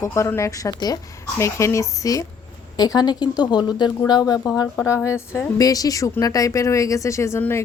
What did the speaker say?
উপকরণ একসাথে মেখে নিচ্ছি। এখানে কিন্তু হলুদের গুঁড়াও ব্যবহার করা হয়েছে। বেশি শুকনা টাইপের হয়ে গেছে, সেজন্য।